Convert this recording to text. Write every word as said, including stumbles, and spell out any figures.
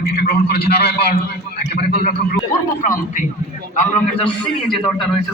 গ্রহণ করেছেন আরো একবার, একেবারে গোলরক্ষক পূর্ব প্রান্তে লাল রঙের জার্সি নিয়ে যে দলটা রয়েছে।